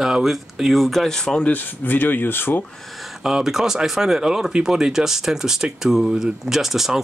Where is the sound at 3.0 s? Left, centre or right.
Centre.